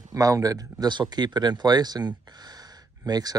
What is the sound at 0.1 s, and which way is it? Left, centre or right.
Speech, right.